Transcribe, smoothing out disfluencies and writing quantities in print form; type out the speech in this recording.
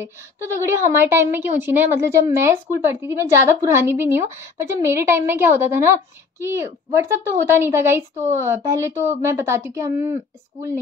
तो दगड़ियों हमारे टाइम में क्यों ना, मतलब जब मैं स्कूल पढ़ती थी, मैं ज़्यादा पुरानी भी नहीं हूँ, पर जब मेरे टाइम में क्या होता था ना कि व्हाट्सअप तो होता नहीं था गाइस। तो पहले तो मैं बताती हूँ कि हम स्कूल नहीं।